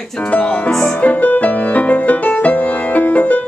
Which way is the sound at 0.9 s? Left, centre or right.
Left.